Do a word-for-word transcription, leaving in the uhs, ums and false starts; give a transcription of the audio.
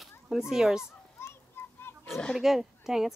Let me see yours. It's pretty good. Dang, it's.